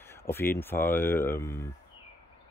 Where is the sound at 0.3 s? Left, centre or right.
Centre.